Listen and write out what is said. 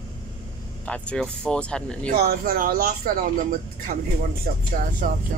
Type 304's heading to Newcastle. Because when I last went on them with Cameron, he wanted upstairs, so obviously.